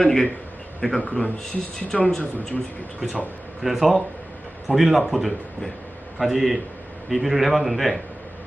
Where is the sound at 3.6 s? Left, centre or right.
Centre.